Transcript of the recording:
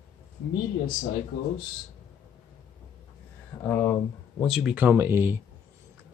Media cycles. Once you become a